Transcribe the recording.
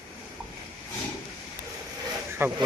সব।